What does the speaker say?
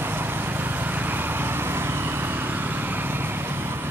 (no speech)